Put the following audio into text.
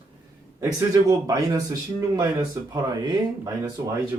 X제곱 마이너스 16 마이너스 8y 마이너스 y제곱.